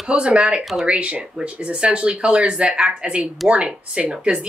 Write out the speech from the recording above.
Aposematic coloration, which is essentially colors that act as a warning signal, because